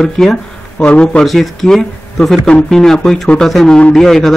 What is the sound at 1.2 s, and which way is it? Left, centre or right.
Speech, centre.